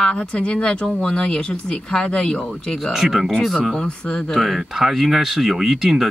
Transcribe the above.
他曾经在中国呢，也是自己开的有这个剧本公司，对，他应该是有一定的。